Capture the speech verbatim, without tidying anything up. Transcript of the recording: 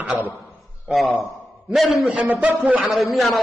Nacladay Nabi Maxamed dadkuu lacnaday miyaana?